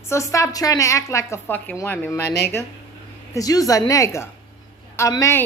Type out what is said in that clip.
So stop trying to act like a fucking woman, my nigga. Because you's a nigga. A man.